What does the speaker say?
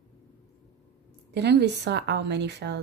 Didn't we saw how many fell?